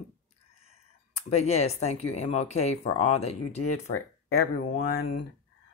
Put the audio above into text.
But yes, thank you, MLK, for all that you did for everyone.